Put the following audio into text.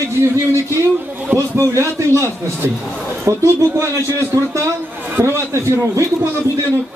Гнівників позбавляти власності. Отут буквально через квартал приватна фірма викупила будинок.